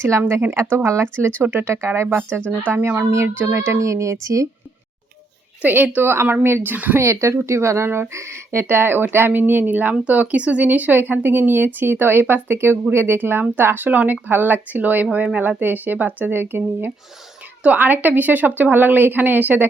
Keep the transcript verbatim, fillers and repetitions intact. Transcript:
ছিলাম, দেখেন এত ভালো লাগছিল ছোট একটা কড়াই বাচ্চার জন্য। তো আমি আমার মেয়ের জন্য এটা নিয়ে নিয়েছি। তো এই তো আমার মেয়ের জন্য এটা রুটি বানানোর এটা ওটা আমি নিয়ে নিলাম। তো কিছু জিনিসও এখান থেকে নিয়েছি। তো এই পাশ থেকে ঘুরে দেখলাম। তো আসলে অনেক ভালো লাগছিল এভাবে মেলাতে এসে বাচ্চাদেরকে নিয়ে। তো আরেকটা বিষয় সবচেয়ে ভালো লাগলো এখানে এসে।